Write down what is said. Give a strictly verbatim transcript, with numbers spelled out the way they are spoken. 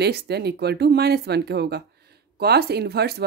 Less than equal to minus one के होगा। Cos inverse.